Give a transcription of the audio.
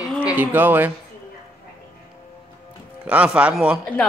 Keep going. 5 more. No.